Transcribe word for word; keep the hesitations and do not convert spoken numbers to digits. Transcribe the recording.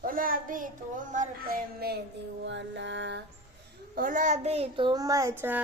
ও নবী তোমার প্রেমে দিওয়ানা, ও নবী তোমায়।